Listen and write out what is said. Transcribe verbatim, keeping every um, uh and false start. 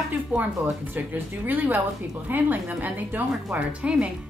Captive-born boa constrictors do really well with people handling them, and they don't require taming.